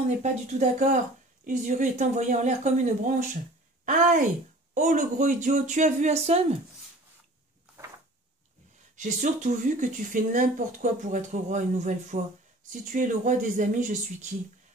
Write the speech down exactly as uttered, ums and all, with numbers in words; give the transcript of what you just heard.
On n'est pas du tout d'accord. Izuru est envoyé en l'air comme une branche. Aïe! Oh le gros idiot, tu as vu Asum? J'ai surtout vu que tu fais n'importe quoi pour être roi une nouvelle fois. Si tu es le roi des amis, je suis qui?